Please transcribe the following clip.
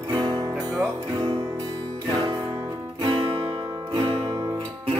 D'accord? 4.